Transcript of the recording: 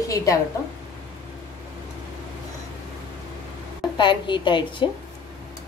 Heat ஆகட்டும். Pan heat ஆயிடுச்சு.